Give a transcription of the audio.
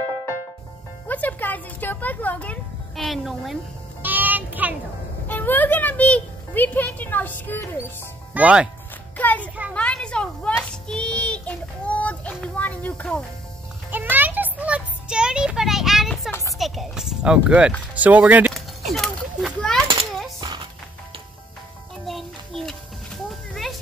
What's up, guys? It's Dirtbike Logan. And Nolan. And Kendall. And we're gonna be repainting our scooters. Why? Because mine is all rusty and old and we want a new color. And mine just looks dirty, but I added some stickers. Oh, good. So what we're gonna do... So you grab this, and then you hold this.